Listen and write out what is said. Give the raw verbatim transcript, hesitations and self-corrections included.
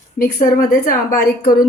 मिक्सरमध्ये बारीक करून.